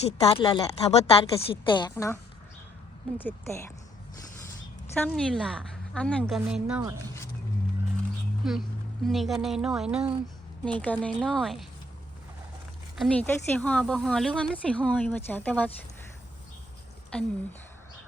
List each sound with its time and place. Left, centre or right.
0.0 s a woman's voice: centre
3.2 s a woman's voice: centre
4.9 s speech: centre
8.4 s speech: centre
13.0 s speech: centre
17.1 s speech: centre